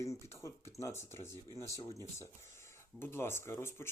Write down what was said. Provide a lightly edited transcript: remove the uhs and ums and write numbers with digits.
Підход 15 разів. І на сьогодні все. Будь ласка, розпочинаємо.